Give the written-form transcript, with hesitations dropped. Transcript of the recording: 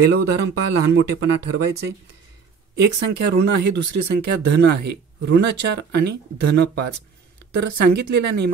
पहिलं उदाहरण पहा, लहान मोठेपणा ठरवायचे. एक संख्या ऋण आहे, दुसरी संख्या धन आहे, ऋण 4 आणि धन 5. तर सांगितलेल्या नियमा